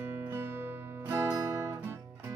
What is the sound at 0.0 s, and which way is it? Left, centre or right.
Music, right.